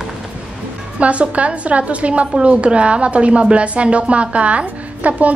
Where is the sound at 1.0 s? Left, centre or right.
Right.